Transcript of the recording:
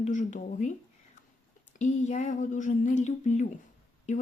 Дуже довгий. І я його дуже не люблю. І